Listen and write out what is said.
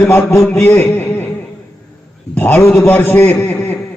মাধ্যম দিয়ে ভারতবর্ষের।